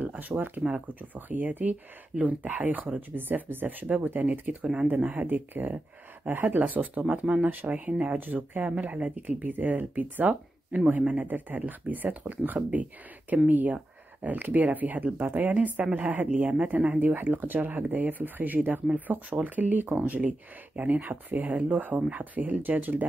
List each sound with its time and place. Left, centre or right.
0.0 s speech: right